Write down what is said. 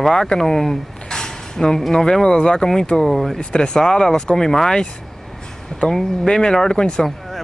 Vaca, não vemos as vacas muito estressadas, elas comem mais, estão bem melhor de condição.